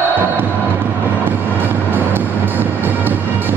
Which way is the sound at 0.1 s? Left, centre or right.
Right.